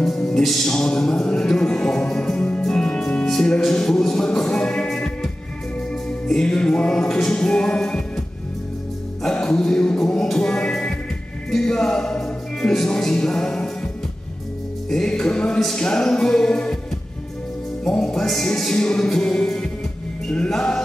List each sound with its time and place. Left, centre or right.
0.0 s music: centre
6.4 s music: centre
9.2 s music: centre
11.5 s speech: centre
14.9 s music: centre
17.8 s music: centre